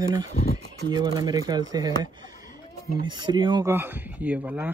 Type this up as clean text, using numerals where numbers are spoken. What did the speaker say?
है ना, ये वाला मेरे ख्याल से है मिस्त्रियों का, ये वाला।